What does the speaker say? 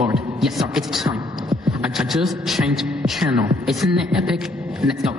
Yes sir, it's time. I just changed channel. Isn't it epic? Let's go.